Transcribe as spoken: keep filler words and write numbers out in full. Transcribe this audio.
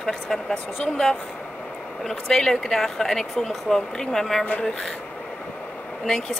Weg te gaan in plaats van zondag. We hebben nog twee leuke dagen en ik voel me gewoon prima, maar mijn rug. Dan denk je, het